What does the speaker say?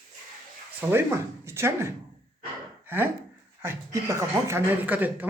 Salayım mı? Gidecek mi? He? Hay git bakalım, kendine dikkat et, tamam.